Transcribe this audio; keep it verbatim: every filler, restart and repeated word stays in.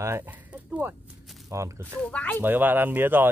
Đấy. Ngon cực. Mời các bạn ăn mía giò.